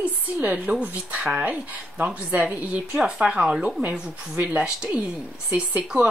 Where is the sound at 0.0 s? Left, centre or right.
Right.